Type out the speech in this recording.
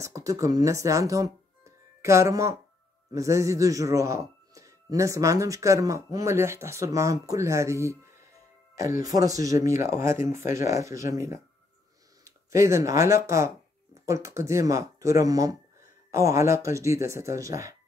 قلت لكم الناس اللي عندهم كارما مازال يزيدوا يجروها، الناس اللي ما عندهمش كارما هم اللي راح تحصل معهم كل هذه الفرص الجميلة أو هذه المفاجآت الجميلة. فإذا علاقة قلت قديمة ترمم أو علاقة جديدة ستنجح.